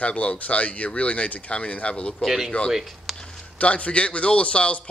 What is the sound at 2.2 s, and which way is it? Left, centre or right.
Speech, centre.